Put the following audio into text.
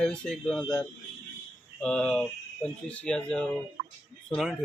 28/1/2025 या सुनावणी.